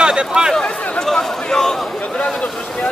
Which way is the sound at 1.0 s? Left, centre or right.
Centre.